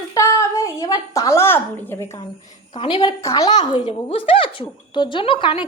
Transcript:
এবার তালা পড়ে যাবে, কানে এবার কালা হয়ে যাবো, বুঝতে পারছো? তোর জন্য কানে।